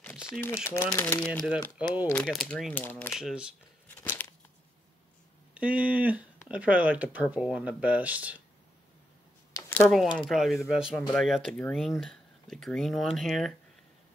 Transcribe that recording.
Let's see which one we ended up. Oh, we got the green one, which is... I'd probably like the purple one the best. Purple one would probably be the best one, but I got the green one here.